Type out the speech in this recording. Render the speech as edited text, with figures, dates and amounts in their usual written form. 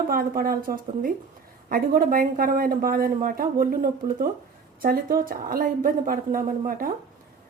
బాధపడాల్సి వస్తుంది. అది కూడా భయంకరమైన బాధ అనమాట. ఒళ్ళు నొప్పులతో, చలితో చాలా ఇబ్బంది పడుతున్నాం అనమాట.